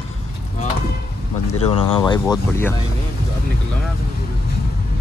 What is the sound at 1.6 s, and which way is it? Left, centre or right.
Speech, left.